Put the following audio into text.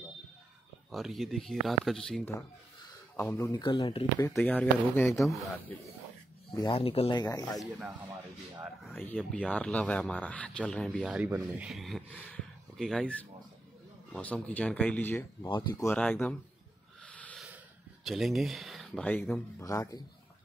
और ये देखिए रात का जो सीन था। अब हम लोग निकल रहे हैं ट्रिप पे, तैयार व्यार हो गए एकदम, बिहार निकल रहे हैं गाइस। आइए ना हमारे बिहार, ये बिहार लव है हमारा, चल रहे हैं बिहारी बनने। ओके गाइस, मौसम की जानकारी लीजिए, बहुत ही कोहरा एकदम। चलेंगे भाई एकदम भगा के।